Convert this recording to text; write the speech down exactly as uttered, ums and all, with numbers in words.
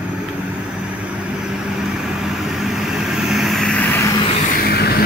(no speech)